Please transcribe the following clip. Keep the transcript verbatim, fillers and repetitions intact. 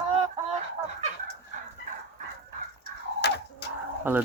Але